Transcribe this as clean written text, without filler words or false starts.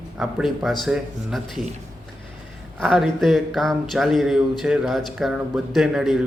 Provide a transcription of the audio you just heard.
આપણી પાસે નથી. આ રીતે કામ ચાલી રહ્યું છે. રાજકારણ બધે નડી રહ્યું.